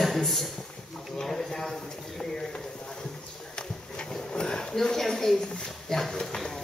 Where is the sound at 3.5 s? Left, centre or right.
Left.